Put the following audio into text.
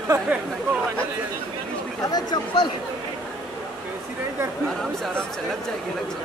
अरे चप्पल कैसी रही? आराम से, आराम से, लग जाएगी, लग जाएगी।